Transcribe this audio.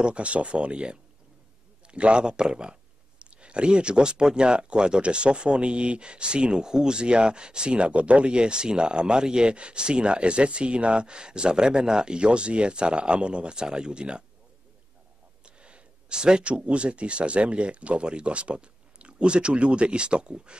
Proroka Sofonije. Glava prva. Riječ Gospodnja koja dođe Sofoniji, sinu Huzija, sina Godolije, sina Amarije, sina Ezecijina, za vremena Jozije, cara Amonova, cara Judina. Sve ću uzeti sa zemlje, govori Gospod. Uzet ću ljude i stoku,